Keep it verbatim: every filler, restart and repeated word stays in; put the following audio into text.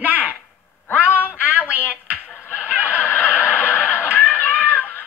Nine. Wrong, I win.